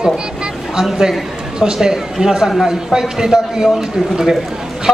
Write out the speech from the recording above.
と安全、そして皆さんがいっぱい来ていただくようにということで。